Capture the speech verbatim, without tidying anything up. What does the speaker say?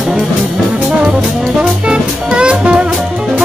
(no speech)